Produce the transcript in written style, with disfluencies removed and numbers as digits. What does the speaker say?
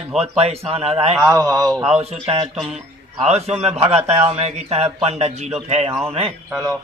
बहुत परेशान आ रहा है। हाओ, हाओ। हाओ, सो तैं तुम, हाओ, सो मैं भगत आया, मैं की तैं पंडित जी लो फिर आओ मैं। चलो।